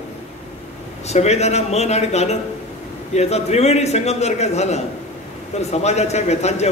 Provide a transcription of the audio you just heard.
संवेदना, मन आणि दानत याचा त्रिवेणी संगम जर काय झाला तर समाजाच्या व्यथांच्या.